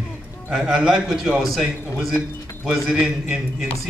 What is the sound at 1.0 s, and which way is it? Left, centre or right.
Speech, centre.